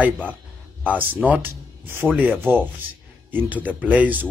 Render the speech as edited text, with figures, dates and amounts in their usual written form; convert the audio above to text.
Has not fully evolved into the place.